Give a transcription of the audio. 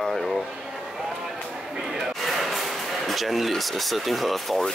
Jen is asserting her authority.